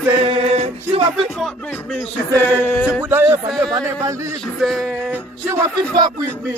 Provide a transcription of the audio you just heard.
Say she want to fuck with me, she say. She coulda ever, never, never leave. She say she want to fuck with me.